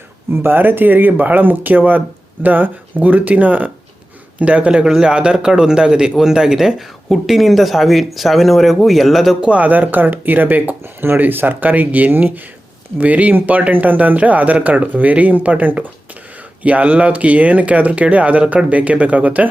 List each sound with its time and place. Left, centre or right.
0.3 s a man's voice: right
4.8 s a man's voice: centre
9.5 s speech: right
10.8 s speech: right
11.2 s speech: right